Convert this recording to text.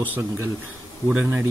தோஷங்கள் உடனடி.